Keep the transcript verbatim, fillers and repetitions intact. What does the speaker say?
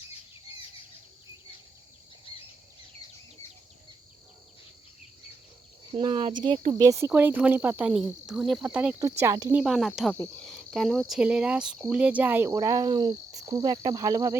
না, আজকে একটু বেশি করেই ধনে পাতা নিই, ধনে পাতার একটু চাটনি বানাতে হবে। কেন ছেলেরা স্কুলে যায়, ওরা খুব একটা ভালোভাবে।